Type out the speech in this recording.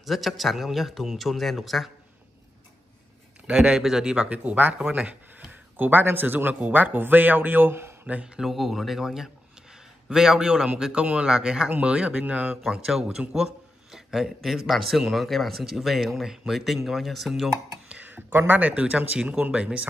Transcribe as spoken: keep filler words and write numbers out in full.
Rất chắc chắn các bác nhé, thùng chôn gen lục giác. Đây đây, bây giờ đi vào cái củ bát các bác này. Củ bát em sử dụng là củ bát của V Audio. Đây, logo của nó đây các bác nhé. V Audio là một cái công là cái hãng mới ở bên Quảng Châu của Trung Quốc. Đấy, cái bản xương của nó, cái bản xương chữ V các bác này, mới tinh các bác nhé, xương nhôm. Con bát này từ một trăm chín mươi côn bảy mươi sáu.